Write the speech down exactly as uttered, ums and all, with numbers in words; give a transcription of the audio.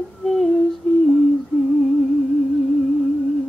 is easy.